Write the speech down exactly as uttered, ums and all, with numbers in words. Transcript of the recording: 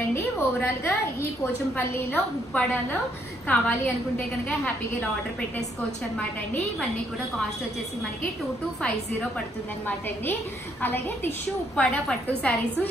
అండి. ఓవరాల్ గా ఈ పోచంపల్లిలో ఉప్పాడలో కావాలి అనుకుంటే కనుక హ్యాపీగా ఇలా ఆర్డర్ పెట్టేసుకోవచ్చు అనమాట అండి. ఇవన్నీ కూడా కాస్ట్ వచ్చేసి మనకి two two five zero పడుతుంది అనమాట అండి. అలాగే టిష్యూ ఉప్పాడ పట్టు శారీస్.